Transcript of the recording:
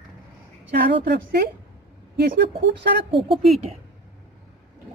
चारों तरफ से। ये इसमें खूब सारा कोकोपीट है।